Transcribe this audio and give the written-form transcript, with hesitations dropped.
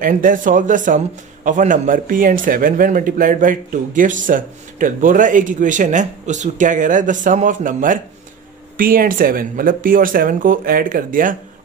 And then solve the sum of a number p and 7 when multiplied by 2 gives 12। बोल रहा है एक equation है, उसको क्या कह रहा है, the sum of number p and 7, मतलब p और 7 को ऐड कर दिया।